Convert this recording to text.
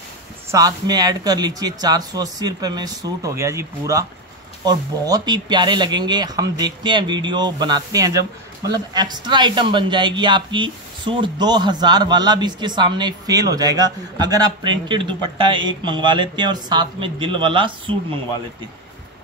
साथ में ऐड कर लीजिए। 480 रुपये में सूट हो गया जी पूरा, और बहुत ही प्यारे लगेंगे। हम देखते हैं, वीडियो बनाते हैं जब, मतलब एक्स्ट्रा आइटम बन जाएगी आपकी। सूट 2000 वाला भी इसके सामने फेल हो जाएगा अगर आप प्रिंटेड दुपट्टा एक मंगवा लेते हैं और साथ में दिल वाला सूट मंगवा लेते हैं।